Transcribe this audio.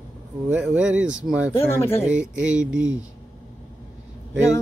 Where is my friend AD?